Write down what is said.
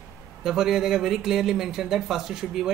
Therefore, they have very clearly mentioned that first should be white.